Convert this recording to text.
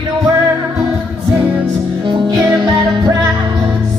The world dance, forget about the price.